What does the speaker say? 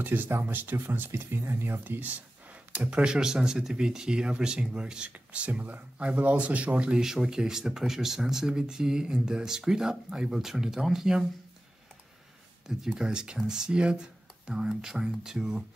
Notice that much difference between any of these. The pressure sensitivity, everything works similar. I will also shortly showcase the pressure sensitivity in the Squidap. I will turn it on here that you guys can see it. Now I'm trying to